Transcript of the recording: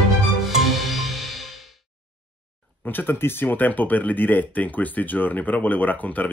Non c'è tantissimo tempo per le dirette in questi giorni, però volevo raccontarvi